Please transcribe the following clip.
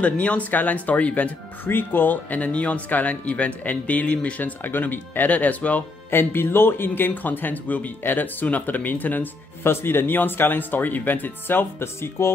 The Neon Skyline story event prequel and the Neon Skyline event and daily missions are going to be added as well. And below in-game content will be added soon after the maintenance. Firstly, the Neon Skyline story event itself, the sequel.